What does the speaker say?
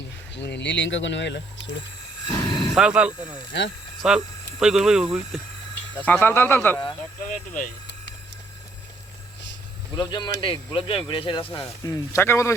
నీళ్ళు ఇంకా కొన్ని వేయాల చూడు. చాలు చాలు. ఆ? చాలు, పోయి పోయి పోయి పోయి. చాలు చాలు చాలు చాలు. గులాబ్ జామ్ అంటే గులాబ్ జామ్ ఇప్పుడు వేసేది అసలు. చక్కెర మొత్తం.